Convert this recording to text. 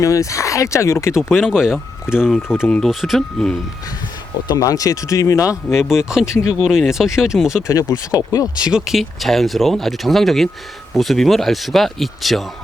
살짝 이렇게 도포해 놓은 거예요. 그 정도 수준? 어떤 망치의 두드림이나 외부의 큰 충격으로 인해서 휘어진 모습 전혀 볼 수가 없고요. 지극히 자연스러운 아주 정상적인 모습임을 알 수가 있죠.